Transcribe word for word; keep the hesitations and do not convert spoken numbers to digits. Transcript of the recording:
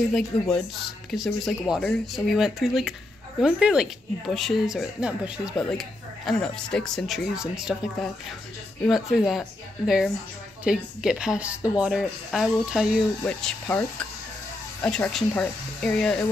Like the woods, because there was like water, so we went through like we went through like bushes, or not bushes, but like, I don't know, sticks and trees and stuff like that. We went through that there to get past the water. I will tell you which park, attraction park area it